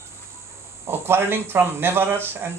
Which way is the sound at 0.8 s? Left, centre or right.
Right.